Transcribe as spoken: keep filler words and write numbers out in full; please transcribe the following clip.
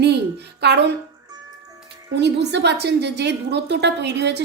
নেই, কারণ উনি বুঝতে পারছেন যে যে দূরত্বটা তৈরি হয়েছে।